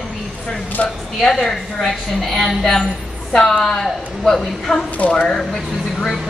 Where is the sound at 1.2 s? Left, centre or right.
Centre.